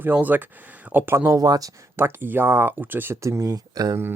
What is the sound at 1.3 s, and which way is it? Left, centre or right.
Speech, right.